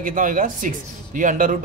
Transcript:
कितना होएगा? 6। तो ये अंडर रूट।